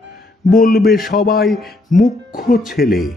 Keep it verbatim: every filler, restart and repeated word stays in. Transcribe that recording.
বলবে সবাই মুখ্য ছেলে।